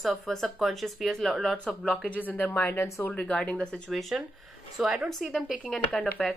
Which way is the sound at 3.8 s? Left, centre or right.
Centre.